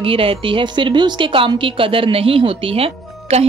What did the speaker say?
रहती है, फिर भी उसके काम की कदर नहीं होती है। कहीं।